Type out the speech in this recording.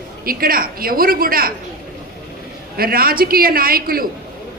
ఇక్కడ ఎవరు కూడా రాజకీయ నాయకులు.